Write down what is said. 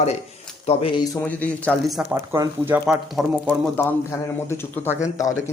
পারে। তবে এই সময় যদি চালিশা পাঠ করেন, পূজা পাঠ, ধর্মকর্ম, দান ধ্যানের মধ্যে যুক্ত থাকেন, তাহলে কিন্তু।